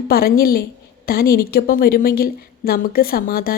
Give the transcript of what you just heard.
പറഞ്ഞില്ലേ, താൻ എനിക്കൊപ്പം വരുമെങ്കിൽ നമുക്ക് സമാധാനം.